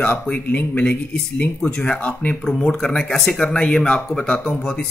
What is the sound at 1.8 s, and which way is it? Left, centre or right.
Speech, left.